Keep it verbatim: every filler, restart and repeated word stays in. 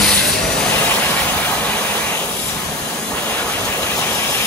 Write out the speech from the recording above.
(no speech)